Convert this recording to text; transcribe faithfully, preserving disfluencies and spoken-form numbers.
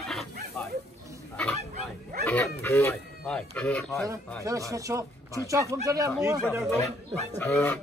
Haj. Haj. Haj. Haj. Haj. Qëre, qëre, qëre, që qafëm të mua?